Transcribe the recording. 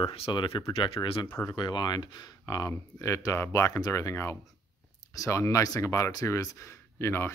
So that if your projector isn't perfectly aligned, it blackens everything out. So a nice thing about it too is, you know,